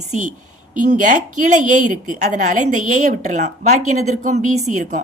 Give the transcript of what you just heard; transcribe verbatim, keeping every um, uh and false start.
இங்க கீழே ஏ இருக்கு, அதனால இந்த ஏயை விட்டுறலாம். பாக்கி என்னது இருக்கும்? பிசி இருக்கும்.